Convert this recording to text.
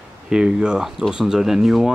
Here you go. Those ones are the new ones.